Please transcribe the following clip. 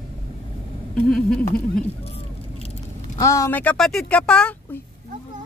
Oh, may kapatid ka pa? Uy.